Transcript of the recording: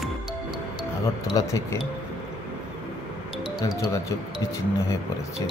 আগরতলা থেকে রেল যোগাযোগ বিচ্ছিন্ন হয়ে পড়েছে।